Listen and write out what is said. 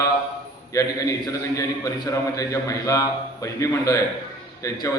या ठिकाणी इचलकरंजी आणि परिसरामधल्या ज्या महिला भजनी मंडळ आहेत त्यांच्या.